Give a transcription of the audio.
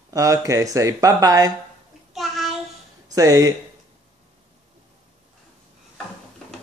Okay, say bye-bye. Bye. Say.